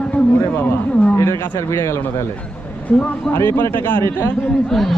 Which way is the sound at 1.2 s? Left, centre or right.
Left.